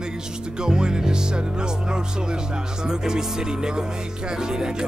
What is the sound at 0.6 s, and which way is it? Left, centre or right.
Music, right.